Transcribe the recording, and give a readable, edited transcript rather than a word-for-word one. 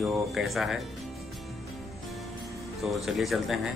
वो कैसा है। तो चलिए चलते हैं।